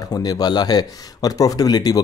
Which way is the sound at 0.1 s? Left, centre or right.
Left.